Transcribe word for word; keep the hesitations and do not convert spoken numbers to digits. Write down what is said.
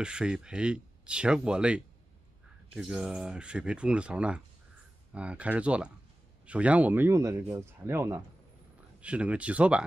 水培茄果类这个水培种植槽呢，啊，开始做了。首先我们用的这个材料呢，是那个挤塑板。